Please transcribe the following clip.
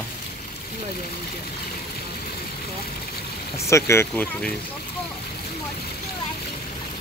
Nagyon ügyes. A szökőkút víz.